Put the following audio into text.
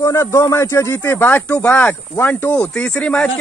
ने दो मैचें जीती back to back, 1-2। तीसरी मैच।